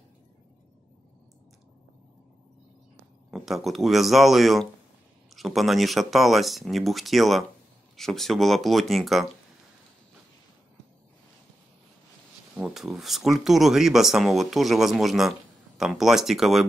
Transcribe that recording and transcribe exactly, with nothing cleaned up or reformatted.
Вот так вот увязал ее, чтобы она не шаталась, не бухтела, чтобы все было плотненько. Вот. В скульптуру гриба самого тоже, возможно, там пластиковой.